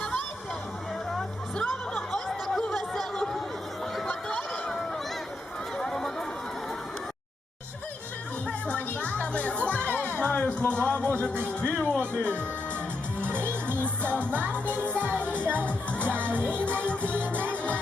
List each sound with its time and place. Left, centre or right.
1.5 s chatter: centre
4.0 s a sound: centre
5.7 s a sound: centre
8.6 s music: left
13.2 s music: right
15.5 s music: left
16.2 s music: right